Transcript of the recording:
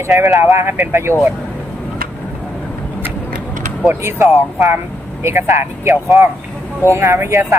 ใช้เวลาว่างให้เป็นประโยชน์ บทที่ 2 ความเอกสารที่เกี่ยวข้องโครงงานวิทยาศาสตร์